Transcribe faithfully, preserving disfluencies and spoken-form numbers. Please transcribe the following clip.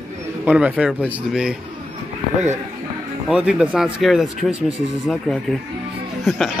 One of my favorite places to be. Look at it. Only thing that's not scary that's Christmas is this Nutcracker.